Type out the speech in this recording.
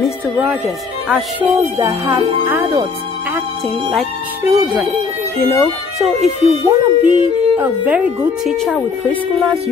Mr. Rogers are shows that have adults acting like children, you know. So if you want to be a very good teacher with preschoolers,